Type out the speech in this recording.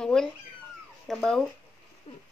Bun, nggak bau.